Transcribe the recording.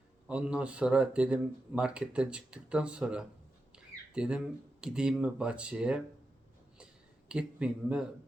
Ondan sonra dedim, marketten çıktıktan sonra dedim gideyim mi bahçeye, gitmeyeyim mi?